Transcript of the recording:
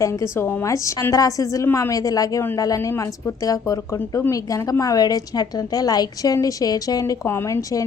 Thank you so much. అందరి ఆశీస్సులు మా మీద ఇలాగే ఉండాలని మనస్ఫూర్తిగా కోరుకుంటూ, మీకు గనక మా వీడియో వచ్చినట్లయితే లైక్ చేయండి, షేర్ చేయండి, కామెంట్ చేయండి.